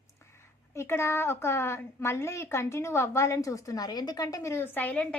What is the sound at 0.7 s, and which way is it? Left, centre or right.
A woman's voice, left.